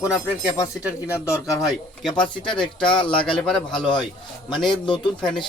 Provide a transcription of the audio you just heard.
আপনার ক্যাপাসিটার কেনার দরকার হয়, ক্যাপাসিটার একটা লাগালে পারে ভালো হয়, মানে নতুন ফ্যানের।